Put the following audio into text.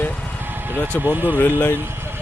এটা হচ্ছে বন্দর রেল লাইন।